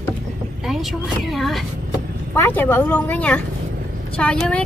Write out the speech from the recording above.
Đây nó xuống rồi cả nhà ơi. Quá trời bự luôn cả nhà. So với mấy.